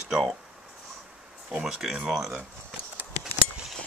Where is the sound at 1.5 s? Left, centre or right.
Centre.